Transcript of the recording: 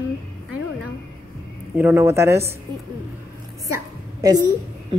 I don't know. You don't know what that is? Mm-mm. So,